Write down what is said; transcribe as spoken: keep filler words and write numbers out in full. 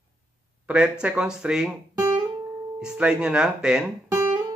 Fret second string, slide nyo ng ten.